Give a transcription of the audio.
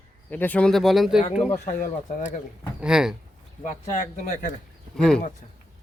এটা সম্বন্ধে বলেন তো একটু। এক নম্বর সাইওয়াল বাচ্চা দেখেন। হ্যাঁ। বাচ্চা একদম এখানে বাচ্চা।